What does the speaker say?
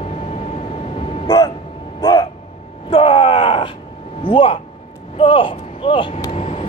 うわ。